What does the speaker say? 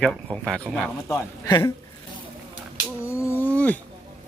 ครับของฝากของฝาก มาต้อน อุ้ย